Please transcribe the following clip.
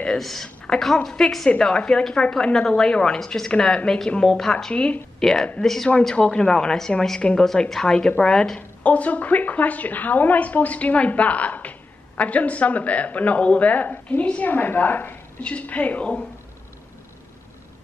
I can't fix it though. I feel like if I put another layer on, it's just gonna make it more patchy. Yeah, this is what I'm talking about when I say my skin goes like tiger bread. Also, quick question, how am I supposed to do my back? I've done some of it, but not all of it. Can you see on my back? It's just pale.